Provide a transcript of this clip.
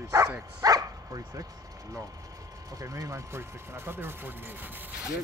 46. 46? Long. Okay, maybe mine's 46, and I thought they were 48. Yeah.